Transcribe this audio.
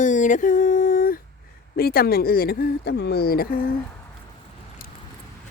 มือนะคะ ไม่ได้ตำอย่างอื่นนะคะตำมือนะคะ